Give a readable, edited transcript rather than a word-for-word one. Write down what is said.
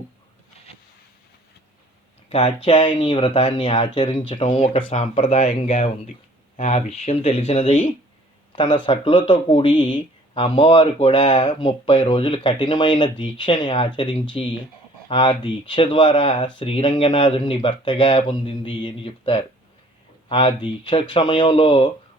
కాత్యాయని వ్రతాన్ని ఆచరించటం ఒక సాంప్రదాయంగా ఉంది. ఆ విషయం తెలిసినదై తన సఖులతో కూడి అమ్మవారు కూడా 30 రోజులు కఠినమైన దీక్షని ఆచరించి ఆ దీక్ష ద్వారా శ్రీరంగనాథుణ్ణి భర్తగా పొందింది అని చెప్తారు. ఆ దీక్ష సమయంలో.